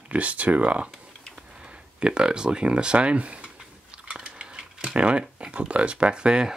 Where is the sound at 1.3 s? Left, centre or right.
Centre.